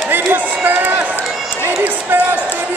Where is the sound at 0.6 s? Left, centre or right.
Right.